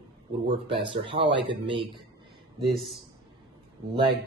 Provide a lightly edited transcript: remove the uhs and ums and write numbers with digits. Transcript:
would work best, or how I could make this leg